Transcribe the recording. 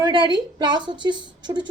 Embroidery plus হচ্ছে ছোট।